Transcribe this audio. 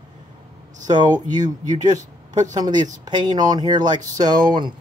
So you just put some of this paint on here like so, and